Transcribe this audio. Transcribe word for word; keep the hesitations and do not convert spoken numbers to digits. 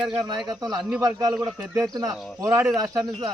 గారి నాయకత్వంలో అన్ని వర్గాలు కూడా పెద్ద ఎత్తున పోరాడి రాష్ట్రాన్ని.